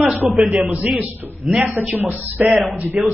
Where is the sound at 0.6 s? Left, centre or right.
Right.